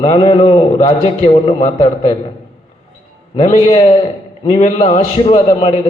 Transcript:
ನಾನೇನು ರಾಜಕೀಯವನ್ನು ಮಾತಾಡ್ತಾ ಇಲ್ಲ. ನಮಗೆ ನೀವೆಲ್ಲ ಆಶೀರ್ವಾದ ಮಾಡಿದ.